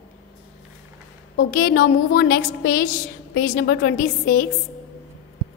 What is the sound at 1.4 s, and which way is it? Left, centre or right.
A woman's voice, left.